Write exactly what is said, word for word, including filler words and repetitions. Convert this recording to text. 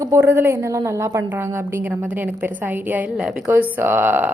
போடுறதுல என்னெல்லாம் நல்லா பண்ணுறாங்க அப்படிங்கிற மாதிரி எனக்கு பெருசாக ஐடியா இல்லை. Because.